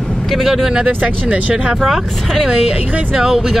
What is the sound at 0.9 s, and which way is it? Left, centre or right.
Speech, right.